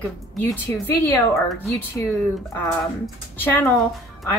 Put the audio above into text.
A YouTube video or YouTube channel,